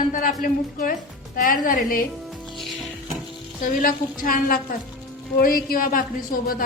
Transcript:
नंतर आपले मुटकुळे तयार झालेले, चवीला खूप छान लागतात. पोळी किंवा भाकरी सोबत.